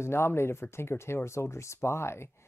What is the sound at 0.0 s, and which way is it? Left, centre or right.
Speech, left.